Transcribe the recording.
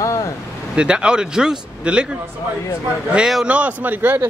The juice? The liquor? Hell no, somebody grabbed that.